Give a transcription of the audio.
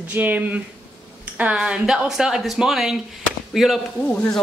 Gym. And that all started this morning. We got up, ooh, there's a